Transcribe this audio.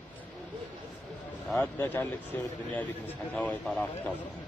عدات على الكسير الدنيا هذيك مسحتها وهي طالعه في الكازا.